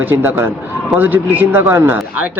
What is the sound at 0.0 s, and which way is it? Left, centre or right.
Speech, right.